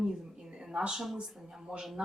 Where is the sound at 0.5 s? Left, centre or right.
Centre.